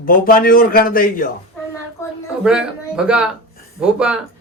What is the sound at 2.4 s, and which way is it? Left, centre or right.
Speech, centre.